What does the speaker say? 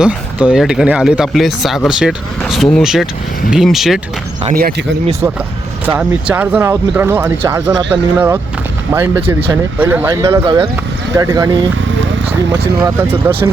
तर या ठिकाणी आलेत आपले सागर शेठ, सोनू शेठ, भीम शेठ आणि या ठिकाणी मी स्वतः. तर आम्ही चार जण आहोत मित्रांनो आणि चार जण आता निघणार आहोत माहिंब्याच्या दिशेने. पहिले माहिंब्याला जाऊयात, त्या ठिकाणी श्री मच्छिंद्रनाथांचं दर्शन.